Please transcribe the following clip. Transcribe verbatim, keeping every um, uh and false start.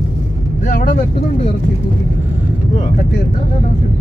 ഇത് അവിടെ വെട്ടുന്നുണ്ട് ഇറച്ചി തൂക്കിട്ട് കട്ട് ചെയ്തിട്ട്.